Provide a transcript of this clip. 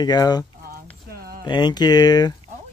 You go. Awesome. Thank you.